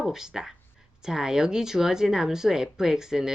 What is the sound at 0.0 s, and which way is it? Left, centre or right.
Speech, centre.